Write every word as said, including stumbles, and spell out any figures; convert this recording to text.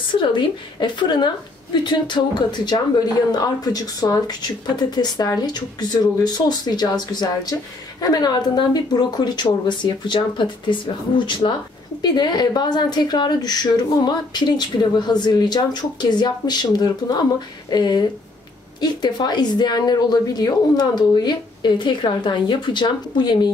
Sıralayayım. E, fırına bütün tavuk atacağım. Böyle yanına arpacık soğan, küçük patateslerle çok güzel oluyor. Soslayacağız güzelce. Hemen ardından bir brokoli çorbası yapacağım. Patates ve havuçla. Bir de bazen tekrara düşüyorum ama pirinç pilavı hazırlayacağım. Çok kez yapmışımdır bunu ama e, ilk defa izleyenler olabiliyor. Ondan dolayı e, tekrardan yapacağım. Bu yemeği.